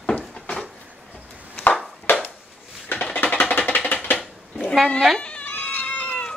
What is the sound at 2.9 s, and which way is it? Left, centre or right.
Music, left.